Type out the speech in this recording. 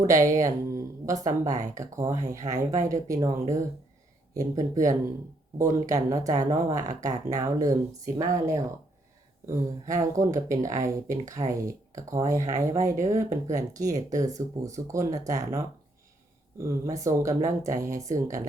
ผู้ใดบ่สำบายก็ขอให้หายไวเด้อพี่น้องเด้อ เห็นเพื่อนๆบ่นกันเนาะจ้าเนาะว่าอากาศหนาวเริ่มสิมาแล้ว ห่าลางคนก็เป็นไอเป็นไข้ก็ขอให้หายไวเด้อเพื่อนๆครีเอเตอร์สู่ผู้สู่คนนะจ้าเนาะ มาส่งกำลังใจให้ซึ่งกัน